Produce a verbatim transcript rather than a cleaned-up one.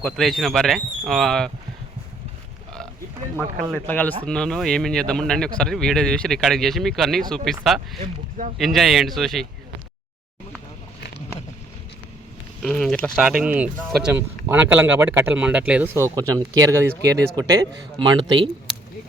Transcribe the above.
కొత్త తెచ్చిన బర్రె. ఆ, మక్కలు ఎట్లా కలుస్తున్నాను, ఏమేం చేద్దాము అన్ని ఒకసారి వీడియో చేసి రికార్డింగ్ చేసి మీకు అన్నీ చూపిస్తా. ఎంజాయ్ చేయండి చూసి. ఉమ్, ఇట్లా స్టార్టింగ్ కొంచెం వానాకాలం కాబట్టి కట్టెలు మండట్లేదు. సో కొంచెం కేర్గా తీసు కేర్ తీసుకుంటే మండుతాయి.